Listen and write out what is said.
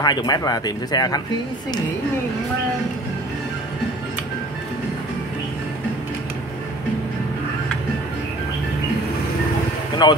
20 mét là tìm xe Khánh. Khi suy nghĩ miên man. Cái nôi.